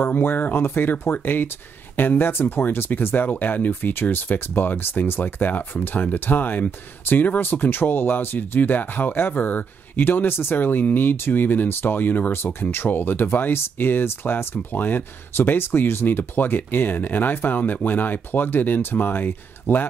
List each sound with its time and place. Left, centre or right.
0.0 s speech: left
12.7 s speech: left